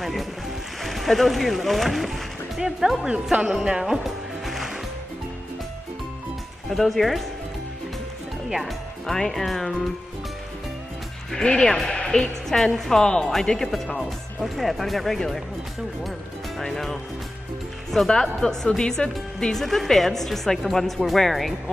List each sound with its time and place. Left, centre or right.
0.0 s speech: centre
3.1 s speech: centre
4.0 s music: centre
6.7 s speech: centre
8.5 s speech: centre
11.3 s a woman's voice: centre
16.5 s speech: centre